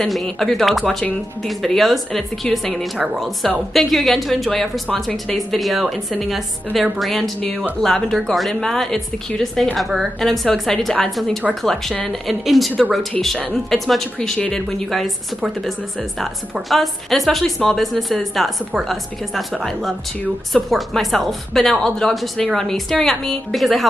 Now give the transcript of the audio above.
Send me of your dogs watching these videos, and it's the cutest thing in the entire world. So thank you again to Injoya for sponsoring today's video and sending us their brand new lavender garden mat. It's the cutest thing ever, and I'm so excited to add something to our collection and into the rotation. It's much appreciated when you guys support the businesses that support us, and especially small businesses that support us, because that's what I love to support myself. But now all the dogs are sitting around me staring at me because I have